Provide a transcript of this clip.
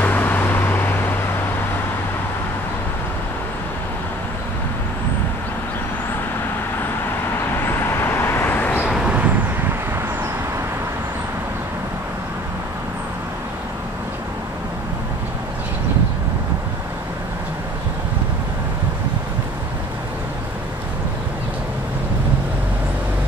(no speech)